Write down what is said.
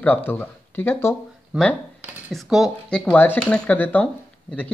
प्राप्त होगा। ठीक है, तो मैं इसको एक वायर से कनेक्ट कर देता हूँ। ये देखिए।